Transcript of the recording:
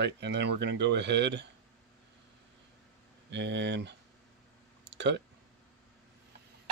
Right, and then we're going to go ahead and cut it.